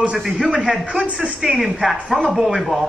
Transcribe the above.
That the human head could sustain impact from a bowling ball.